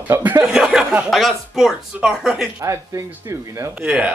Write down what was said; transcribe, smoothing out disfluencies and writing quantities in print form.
Oh. I got sports, all right? I had things too, you know? Yeah.